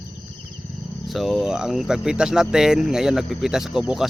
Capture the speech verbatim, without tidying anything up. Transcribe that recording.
So ang pagpitas natin, ngayon nagpipitas ako, bukas.